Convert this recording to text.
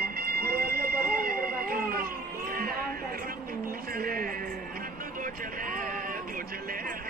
మరి వాళ్ళు పడుకొని నిద్రపోతున్నారు. బాగుంటారు.